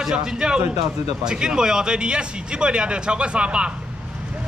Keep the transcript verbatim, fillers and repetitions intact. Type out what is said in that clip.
俗真正有，最大只的白一斤卖偌济？二啊四，这尾掠著超过三百。